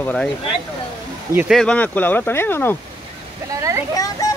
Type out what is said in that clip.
Por ahí. ¿Y ustedes van a colaborar también o no? ¿Colaborar de qué?